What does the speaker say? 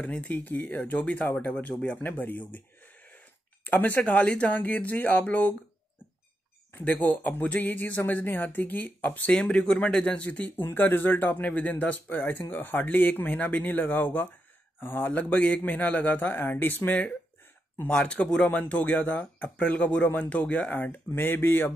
भरनी थी कि जो भी था व्हाटएवर जो भी आपने भरी होगी। अब मिस्टर खालिद जहांगीर जी, आप लोग देखो, अब मुझे ये चीज़ समझ नहीं आती कि अब same recruitment agency थी, उनका रिजल्ट आपने with in 10, I think hardly एक महीना भी नहीं लगा होगा, हाँ लगभग एक महीना लगा था। एंड इसमें मार्च का पूरा मंथ हो गया था, अप्रैल का पूरा मंथ हो गया, एंड मे भी अब।